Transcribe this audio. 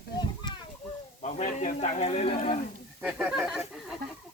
บอกแม่เตรียมตังค์ให้เลยเลย